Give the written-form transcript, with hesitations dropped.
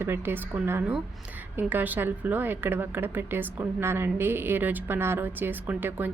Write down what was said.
పెట్టేసుకున్నాను. ఇంకా షెల్ఫ్లో ఎక్కడవక్కడ పెట్టేసుకుంటున్నానండి. ఏ రోజు పని ఆ రోజు చేసుకుంటే కొంచెం.